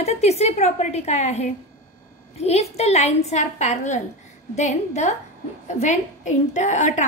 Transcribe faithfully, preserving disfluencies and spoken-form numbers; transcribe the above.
आता तिसरी प्रॉपर्टी काय आहे? If the lines are parallel, then the when inter.